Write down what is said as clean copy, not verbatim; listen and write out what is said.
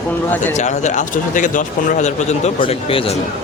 15,000। 4800 থেকে 10-15 হাজার পর্যন্ত প্রোডাক্ট পেয়ে যাবেন।